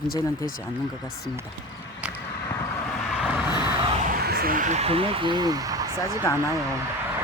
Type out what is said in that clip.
문제는 되지 않는 것 같습니다. 그래서 이게 금액이 싸지가 않아요.